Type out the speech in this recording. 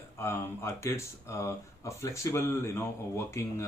Our kids a flexible, working.